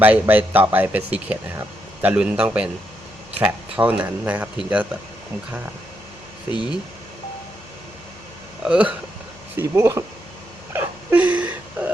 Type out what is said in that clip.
ใบต่อไปเป็น secret นะครับ จะลุ้นต้องเป็น trap เท่านั้นนะครับ ถึงจะแบบคุ้มค่า สี เออ สีม่วง